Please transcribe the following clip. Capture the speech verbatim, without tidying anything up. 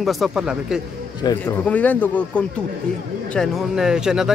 Sto a parlare, perché Certo. convivendo con, con tutti, cioè non, cioè Natale.